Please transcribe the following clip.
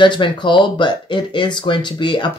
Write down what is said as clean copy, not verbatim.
Judgment call, but it is going to be a